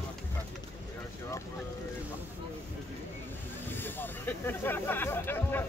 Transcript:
Iau ceva pe.